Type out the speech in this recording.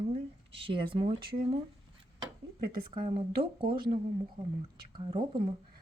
Ще змочуємо і притискаємо до кожного мухоморчика. Робимо.